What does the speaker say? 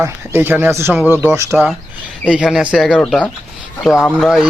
এইখানে আছে সম্ভবত 10টা, এইখানে আছে 11টা। তো আমরা এই